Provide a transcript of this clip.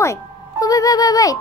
Wait, wait, wait, wait, wait.